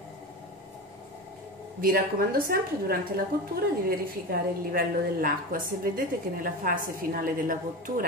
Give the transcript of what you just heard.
Vi raccomando sempre durante la cottura di verificare il livello dell'acqua. Se vedete che nella fase finale della cottura